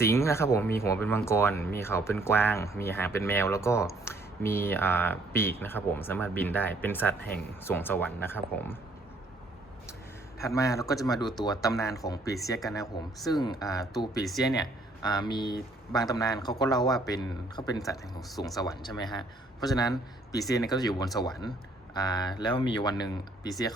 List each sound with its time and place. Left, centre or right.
0.0 s speech: centre
10.4 s speech: centre
14.2 s speech: centre
14.5 s speech: centre
19.7 s a man's voice: centre